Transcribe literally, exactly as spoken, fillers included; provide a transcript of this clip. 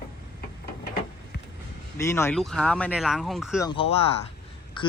ดีหน่อยลูกค้าไม่ได้ล้างห้องเครื่องเพราะว่า